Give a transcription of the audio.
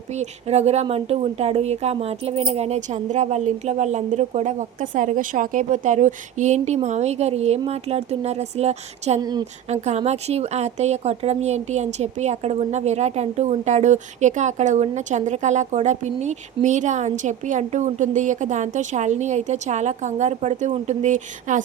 రఘురామ్ అంటూ ఉంటాడు. ఇక ఆ మాటలు వినగానే చంద్ర వాళ్ళ ఇంట్లో వాళ్ళందరూ కూడా ఒక్కసారిగా షాక్ అయిపోతారు. ఏంటి మామయ్య గారు ఏం మాట్లాడుతున్నారు అసలు, కామాక్షి అత్తయ్య కొట్టడం ఏంటి అని చెప్పి అక్కడ ఉన్న విరాట్ అంటూ ఉంటాడు. ఇక అక్కడ ఉన్న చంద్రకళ కూడా పిన్ని మీరా అని చెప్పి అంటూ ఉంటుంది. ఇక దాంతో శాలిని అయితే చాలా కంగారు పడుతూ ఉంటుంది.